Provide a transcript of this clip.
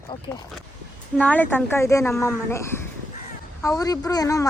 Okay, ನಾಳೆ ತನಕ ಇದೆ ನಮ್ಮ ಮನೆ. ಅವರಿಬ್ಬರು ಏನೋ.